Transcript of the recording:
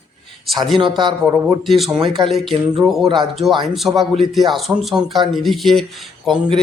স্বাধীনতার পরবর্তী সময়কালে কেন্দ্র ও রাজ্য আইনসভাগুলিতে আসন সংখ্যার নিরিখে কংগ্রেস।